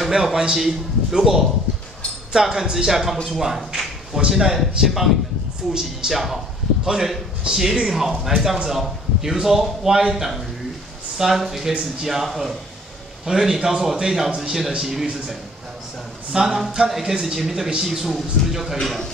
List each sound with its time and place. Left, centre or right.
0.1 s a man's voice: centre
6.8 s a man's voice: centre
16.3 s a man's voice: centre